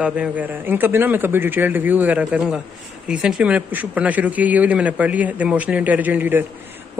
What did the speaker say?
किताबें वगैरह, इनका भी ना मैं कभी डिटेल रिव्यू वगैरह करूँगा। रिसेंटली मैंने पढ़ना शुरू किया, ये वाली मैंने पढ़ ली है, the emotionally intelligent leader.